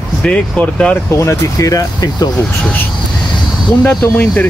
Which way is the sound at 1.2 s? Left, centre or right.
Left.